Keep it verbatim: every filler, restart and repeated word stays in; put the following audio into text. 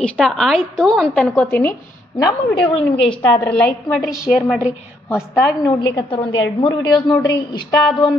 ಇಷ್ಟ ಆಯಿತು ಅಂತ ಅನ್ಕೋತೀನಿ. ನಮ್ಮ ವಿಡಿಯೋಗಳು ನಿಮಗೆ ಇಷ್ಟ ಆದರೆ ಲೈಕ್ ಮಾಡಿರಿ, ಶೇರ್ ಮಾಡಿರಿ. ಹೊಸದಾಗಿ ನೋಡ್ಲಿಕ್ಕತ್ತಾರ ಒಂದು ಎರಡು ಮೂರು ವಿಡಿಯೋಸ್ ನೋಡಿರಿ, ಇಷ್ಟ ಆದವು.